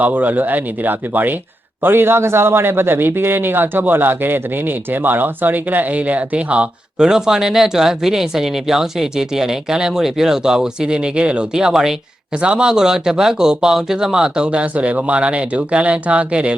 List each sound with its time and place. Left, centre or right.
0.0 s speech: right
1.8 s a man's voice: right
7.0 s speech: centre
11.5 s speech: centre
12.3 s speech: right
14.6 s speech: right